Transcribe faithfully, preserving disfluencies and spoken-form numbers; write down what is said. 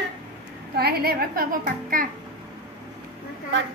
তই আহিলে এবাৰ খুৱাব পাক্কা।